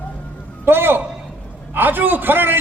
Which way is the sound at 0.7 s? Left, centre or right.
Right.